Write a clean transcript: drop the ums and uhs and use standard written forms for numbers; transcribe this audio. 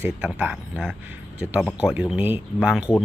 ต่างๆนะ จะต้องมาเกาะอยู่ตรงนี้ บางคน